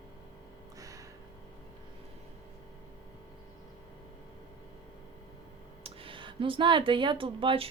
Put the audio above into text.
Ну, знаєте, я тут бачу.